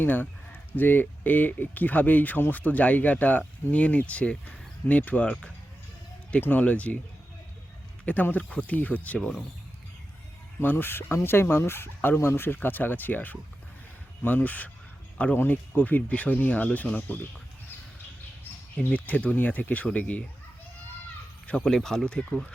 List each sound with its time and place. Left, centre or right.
0.0 s speech: left; by 5.5 s centre
6.4 s speech: left
8.0 s speech: left
10.6 s speech: left
18.8 s speech: left
21.4 s speech: centre